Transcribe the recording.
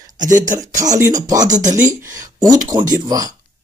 ಅದೇ ಥರ ಕಾಲಿನ ಪಾದದಲ್ಲಿ ಊದ್ಕೊಂಡಿರುವ.